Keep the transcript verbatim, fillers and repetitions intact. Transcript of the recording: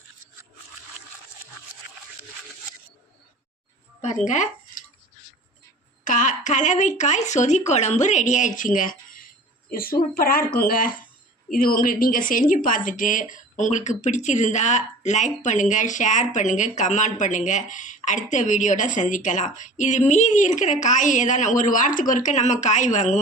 பாருங்க, கா கலவைக்காய் சொதி குழம்பு ரெடி ஆயிடுச்சுங்க. இது சூப்பராக இருக்குங்க. இது உங்களுக்கு நீங்கள் செஞ்சு பார்த்துட்டு உங்களுக்கு பிடிச்சிருந்தா லைக் பண்ணுங்கள், ஷேர் பண்ணுங்கள், கமெண்ட் பண்ணுங்கள். அடுத்த வீடியோட சந்திக்கலாம். இது மீதி இருக்கிற காயை தான் ஒரு வாரத்துக்கு ஒருக்க நம்ம காய் வாங்குவோம்.